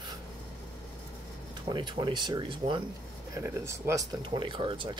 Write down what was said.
2020 Series 1, and it is less than 20 cards. I